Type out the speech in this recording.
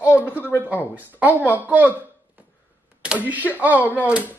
Oh, look at the red. Oh, it's, oh my God. Are you shit? Oh no.